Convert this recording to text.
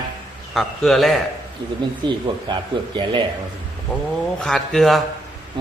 ครับเกลือแร่ วิตามินซีพวกขาดพวกแก่แร่ว่าซั่น โอ้ขาดเกลือ